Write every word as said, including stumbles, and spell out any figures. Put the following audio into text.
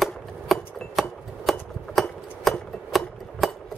(no speech)